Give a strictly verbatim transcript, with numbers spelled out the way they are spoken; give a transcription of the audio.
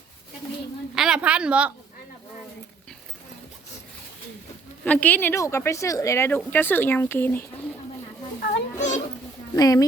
อันละพันบ่ เมื่อกี้นี่ดูก็ไปซื้อเลยนะดูจะซื้อหยังเมื่อกี้นี่ แม่มี